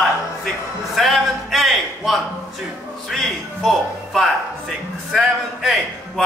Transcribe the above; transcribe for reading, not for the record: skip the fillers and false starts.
5, 6, 7, 8. 1, 2, 3, 4, 5, 6, 7, 8.